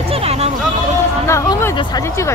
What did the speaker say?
나 어머니들 사진 찍어야.